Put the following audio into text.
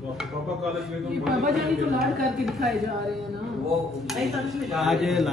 पापा कॉलेज गए तो ये बाबा जानी तो लाड करके दिखाए जा रहे हैं ना। वो आज।